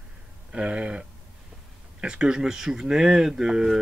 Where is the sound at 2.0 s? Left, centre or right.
Centre.